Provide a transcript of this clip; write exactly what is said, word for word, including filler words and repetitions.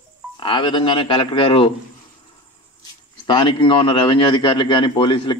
ఆ విధంగానే కలెక్టర్ గారు స్థానికంగా ఉన్న రెవెన్యూ అధికారులకు కానీ పోలీసులకు.